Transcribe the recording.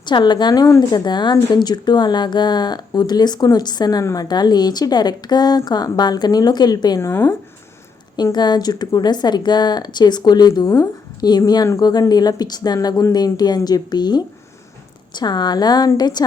చల్లగానే ఉంది కదా, అందుకని జుట్టు అలాగా వదిలేసుకుని వచ్చేసాను అనమాట. లేచి డైరెక్ట్గా బాల్కనీలోకి వెళ్ళిపోయాను. ఇంకా జుట్టు కూడా సరిగ్గా చేసుకోలేదు. ఏమీ అనుకోకండి ఇలా పిచ్చిదానిలాగా ఉందేంటి అని చెప్పి. చాలా అంటే.